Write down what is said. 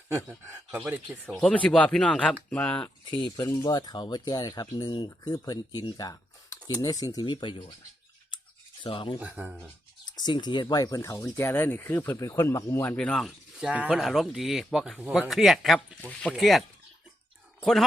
ข่อยบ่ได้คิดโศก ผมสิบอกพี่น้องครับ มาที่เพิ่นบ่เฒ่าบ่แก่นะครับหนึ่งคือเพิ่นกินกะกินในสิ่งที่มีประโยชน์สองสิ่งที่เฮ็ดไว้เพิ่นเฒ่าเพิ่นแก่เลยนี่คือเพิ่นเป็นคนมักม่วนพี่น้อง จ้า เป็นคนอารมณ์ดีบ่เครียดครับบ่เครียด คนเฮา